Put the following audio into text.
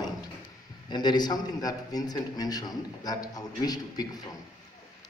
And there is something that Vincent mentioned that I would wish to pick from.